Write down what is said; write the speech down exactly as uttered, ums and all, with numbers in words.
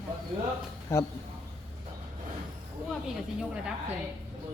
ครับ ว่าพี่ก็สิยกระดับขึ้น